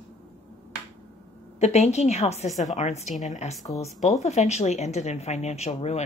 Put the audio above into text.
The banking houses of Arnstein and Escholz both eventually ended in financial ruin.